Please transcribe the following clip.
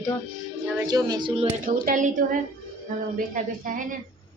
તો હવે જો મેં ચૂલો હેઠો ઉતારી લીધો હે. હવે હું બેઠા બેઠા હે ને.